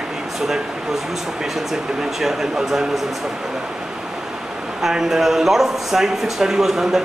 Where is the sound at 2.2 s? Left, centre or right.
Centre.